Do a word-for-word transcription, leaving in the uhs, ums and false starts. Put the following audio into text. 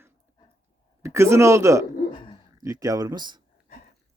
Bir kızın oldu. İlk yavrumuz.